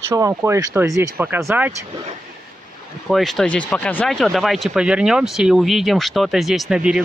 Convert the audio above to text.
Хочу вам кое-что здесь показать. Кое-что здесь показать. Вот давайте повернемся и увидим что-то здесь на берегу.